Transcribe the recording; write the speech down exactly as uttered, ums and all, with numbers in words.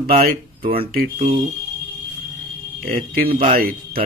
By twenty two, eighteen by.